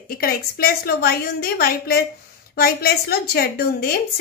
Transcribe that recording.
ఇక్కడ ఎక్స్ ప్లేస్లో వై ఉంది, వై ప్లేస్లో జెడ్ ఉంది.